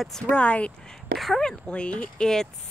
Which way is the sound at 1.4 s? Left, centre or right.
Left.